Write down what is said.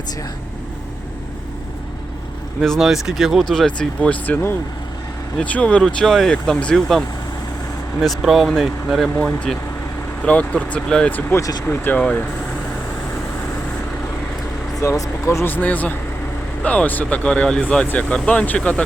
Не знаю, скільки год уже цій бочці, ну нічого, виручає, як там ЗІЛ там несправний на ремонті. Трактор цепляє цю бочечку і тягає. Зараз покажу знизу. Та ось така реалізація карданчика.